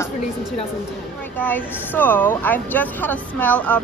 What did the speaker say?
Released in 2010. Alright guys, so I've just had a smell of